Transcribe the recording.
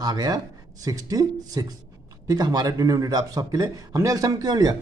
आ गया 66। ठीक है, हमारा डिनोमिनेटर आप सबके लिए हमने एलसीएम क्यों लिया?